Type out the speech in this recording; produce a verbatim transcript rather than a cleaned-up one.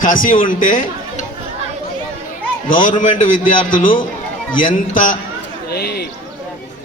కసి ఉంటే గవర్నమెంట్ విద్యార్థులు ఎంత.